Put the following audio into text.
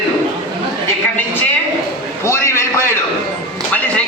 ఇక్కడి నుంచి పూరి వెళ్ళిపోయాడు. మళ్ళీ.